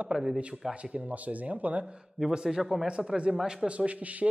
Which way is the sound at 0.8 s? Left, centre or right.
Right.